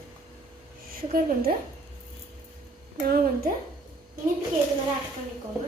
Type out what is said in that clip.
Sugar வந்து நான் வந்து இனிப்புக்கு ஏற்ற மாதிரி ஆட் பண்ணிக்கோங்க.